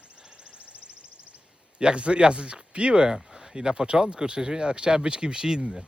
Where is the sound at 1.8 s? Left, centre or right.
Right.